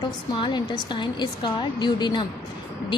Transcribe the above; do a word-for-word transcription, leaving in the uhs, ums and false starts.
Of small intestine is called duodenum.